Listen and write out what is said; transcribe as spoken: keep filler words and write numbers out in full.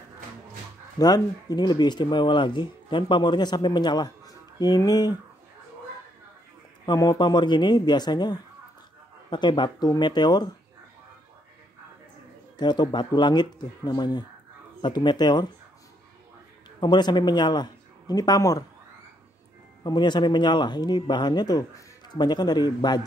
Dan ini lebih istimewa lagi, dan pamornya sampai menyala. Ini pamor-pamor gini biasanya pakai batu meteor atau batu langit tuh namanya, batu meteor. Pamornya sampai menyala. Ini pamor, pamornya sampai menyala. Ini bahannya tuh kebanyakan dari baja.